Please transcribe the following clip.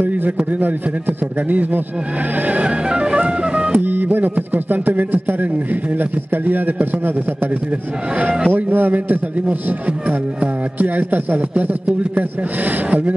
Estoy recurriendo a diferentes organismos y bueno, pues constantemente estar en la Fiscalía de Personas Desaparecidas. Hoy nuevamente salimos aquí a las plazas públicas, al menos.